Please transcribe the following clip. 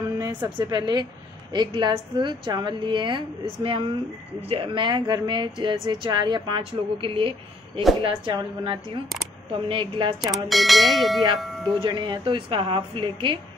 हमने सबसे पहले एक गिलास चावल लिए हैं। इसमें मैं घर में जैसे 4 या 5 लोगों के लिए एक गिलास चावल बनाती हूँ, तो हमने एक गिलास चावल ले लिया है। यदि आप 2 जने हैं तो इसका हाफ लेके।